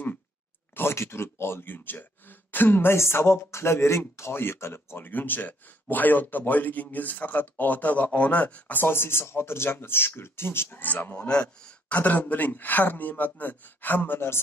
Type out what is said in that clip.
Toki turib olguncha. Tinmay savob qilavering to yiqilib qolguncha. Bu hayotda boyligingiz faqat ota va ona, asosiysi xotirjamdir, shukr, tinchdir zamona. Qadrin biling har ne'matni, hamma narsa.